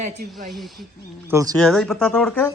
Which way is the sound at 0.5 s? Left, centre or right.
Centre.